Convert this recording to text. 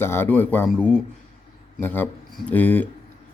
ษาด้วยความรู้ นะครับ